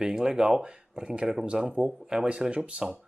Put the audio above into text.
Bem legal, para quem quer economizar um pouco, é uma excelente opção.